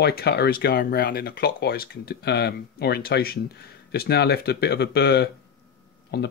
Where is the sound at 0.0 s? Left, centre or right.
Left.